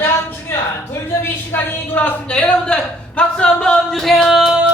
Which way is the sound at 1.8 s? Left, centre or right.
Left.